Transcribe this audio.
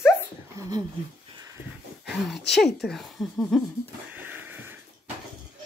Ce-ai tu?